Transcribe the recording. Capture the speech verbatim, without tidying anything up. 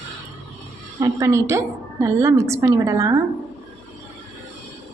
Add பண்ணிவிட்டு நல்லா mix பண்ணி விடலாம்.